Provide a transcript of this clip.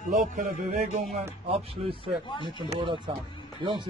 Lockere Bewegungen, Abschlüsse mit dem Borat zusammen. Jungs,